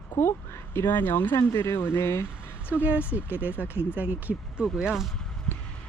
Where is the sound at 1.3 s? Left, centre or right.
Left.